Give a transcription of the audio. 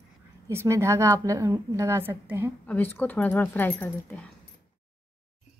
इसमें धागा आप लगा सकते हैं। अब इसको थोड़ा थोड़ा फ्राई कर देते हैं।